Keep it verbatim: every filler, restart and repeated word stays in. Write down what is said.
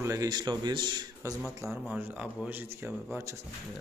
Ularga ishlov berish xizmatlari mavjud. Обои, жидкий обои barchasini.